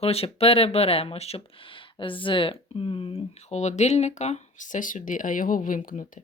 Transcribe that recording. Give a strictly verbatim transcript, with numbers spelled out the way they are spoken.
Коротше, переберемо, щоб з холодильника все сюди, а його вимкнути.